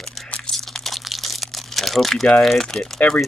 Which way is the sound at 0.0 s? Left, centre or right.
Centre.